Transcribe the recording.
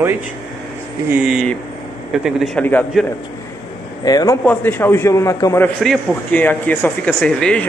Noite e eu tenho que deixar ligado direto. Eu não posso deixar o gelo na câmara fria porque aqui só fica cerveja.